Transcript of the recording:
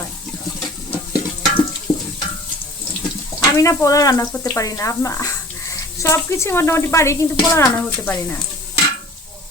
আমি না পোলাও রান্না করতে পারি না, আপনার সব কিছু মোটামুটি পারি, কিন্তু পোলাও রান্না করতে পারি না।